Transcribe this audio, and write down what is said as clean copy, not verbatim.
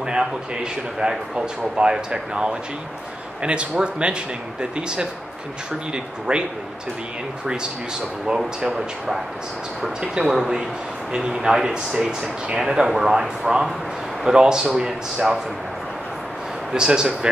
Application of agricultural biotechnology, and it's worth mentioning that these have contributed greatly to the increased use of low tillage practices, particularly in the United States and Canada, where I'm from, but also in South America. This has a